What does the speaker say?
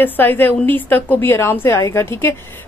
Size है, 19 तक को भी आराम से आएगा, ठीक है।